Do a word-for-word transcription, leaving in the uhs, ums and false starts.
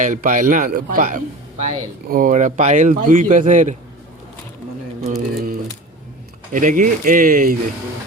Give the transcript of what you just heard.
পায়েল, পায়েল না, পা- পায়েল। ও, ওরা পায়েল দুই প্যাচের। হুম। এটা কি? এই যে।